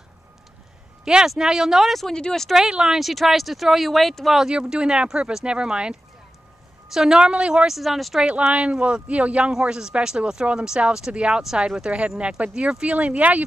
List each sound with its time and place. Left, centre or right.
1.0 s speech: centre
2.0 s speech: centre
2.5 s speech: centre
4.4 s speech: centre
7.7 s speech: centre
8.2 s speech: centre
9.5 s speech: centre